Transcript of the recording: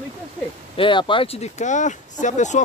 É, a parte de cá, se a pessoa